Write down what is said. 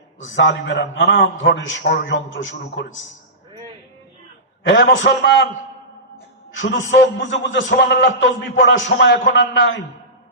জালিমেরা নানান ধরনের ষড়যন্ত্র শুরু করেছে। হে মুসলমান, শুধু চোখ বুজে বুঝে সুবহানাল্লাহ তসবিহ পড়ার সময় এখন আর নাই।